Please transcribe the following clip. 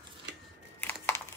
(no speech)